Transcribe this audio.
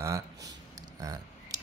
Đó.